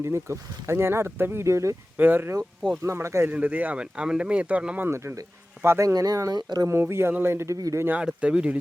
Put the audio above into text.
നിൽക്കും. അത് ഞാൻ അടുത്ത വീഡിയോയിൽ വേറൊരു പോത്ത് നമ്മുടെ കയ്യിലുണ്ട്, അവന്റെ മേത്ത് ഒരെണ്ണം വന്നിട്ടുണ്ട്. അപ്പോൾ അതെങ്ങനെയാണ് റിമൂവ് ചെയ്യുക എന്നുള്ളതിന്റെ ഒരു വീഡിയോ ഞാൻ അടുത്ത വീഡിയോയിൽ.